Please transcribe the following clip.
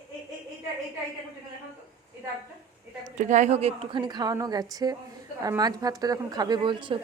তো যাই হোক, একটুখানি খাওয়ানো গেছে। আর মাছ ভাতটা যখন খাবে বলছে।